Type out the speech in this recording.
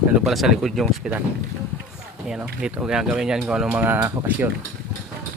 Nandun pala sa likod yung hospital. Ayan o, dito gagawin yan kung anong mga okasyon.